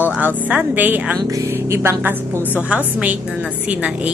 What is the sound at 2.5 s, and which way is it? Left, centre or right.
Speech, right.